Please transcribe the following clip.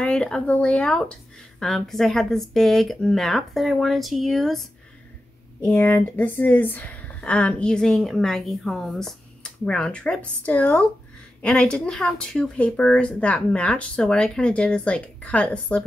Of the layout, because I had this big map that I wanted to use, and this is using Maggie Holmes Roundtrip still, and I didn't have two papers that matched, so what I kind of did is like cut a sliver.